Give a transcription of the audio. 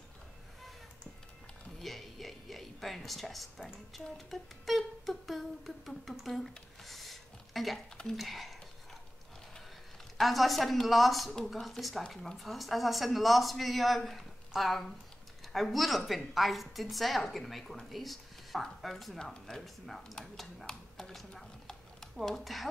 Yay, yay, yay. Bonus chest, bonus chest. Boop, boop, boop, boop, boop, boop, boop, boop. Okay, okay. As I said in the last... Oh god, this guy can run fast. As I said in the last video, I did say I was going to make one of these. Alright, over to the mountain, over to the mountain, over to the mountain, over to the mountain. Whoa, what the hell?